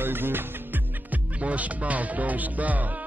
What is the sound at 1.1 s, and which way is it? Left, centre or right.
Music, right.